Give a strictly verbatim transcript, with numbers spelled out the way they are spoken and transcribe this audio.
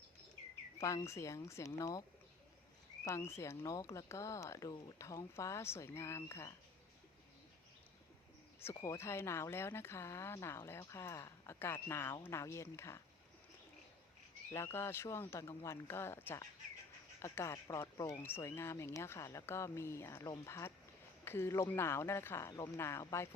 ฟังเสียงเสียงนก ฟังเสียงนกแล้วก็ดูท้องฟ้าสวยงามค่ะ สุโขทัยหนาวแล้วนะคะ หนาวแล้วค่ะ อากาศหนาวหนาวเย็นค่ะ แล้วก็ช่วงตอนกลางวันก็จะอากาศปลอดโปร่งสวยงามอย่างเงี้ยค่ะ แล้วก็มีลมพัด คือลมหนาวนั่นแหละค่ะ ลมหนาวปลาย